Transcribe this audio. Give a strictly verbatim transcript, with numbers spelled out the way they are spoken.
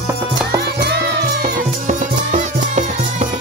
(no speech)